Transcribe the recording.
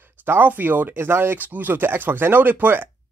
Starfield is not exclusive to Xbox. I know they put